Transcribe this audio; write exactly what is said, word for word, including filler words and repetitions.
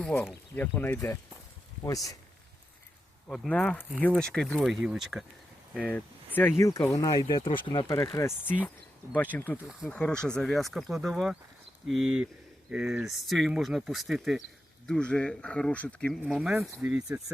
Увагу, як вона йде. Ось одна гілочка і друга гілочка. Е, Ця гілка, вона йде трошки на перехрест цій. Бачимо, тут хороша зав'язка плодова. І е, з цієї можна пустити дуже хороший такий момент. Дивіться, це.